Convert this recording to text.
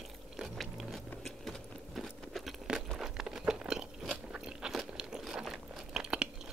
(no speech)